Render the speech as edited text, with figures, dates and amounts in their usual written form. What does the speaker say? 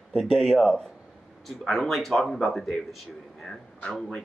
The day of. Dude, I don't like talking about the day of the shooting, man. I don't like.